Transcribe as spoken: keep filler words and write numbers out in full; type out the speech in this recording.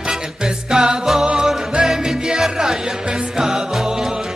El pescador de mi tierra y el pescador.